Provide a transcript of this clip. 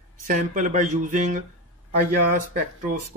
Sample by using IR spectroscopy.